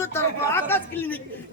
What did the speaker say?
திறக்கும் ஆகாஷ் கிளினிக்.